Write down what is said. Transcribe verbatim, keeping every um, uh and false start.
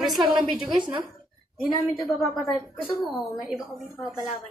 Bilis lang ng video guys, no? Di namin ito papapatay. Gusto mo, may iba kami papalaban.